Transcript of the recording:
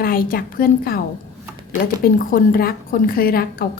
ลจากเพื่อนเก่า หรืออาจจะเป็นคนรักคนเคยรักเ